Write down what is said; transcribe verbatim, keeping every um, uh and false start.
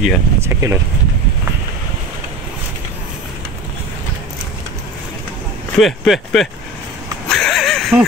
Iya, cek lur. Beh, beh, beh.